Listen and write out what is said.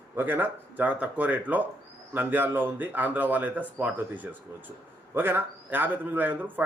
ఓకేనా? చాలా తక్కువ రేట్లో నంద్యాలలో ఉంది. ఆంధ్ర వాళ్ళు అయితే స్పాట్లో తీసేసుకోవచ్చు. ఓకేనా? 59,500.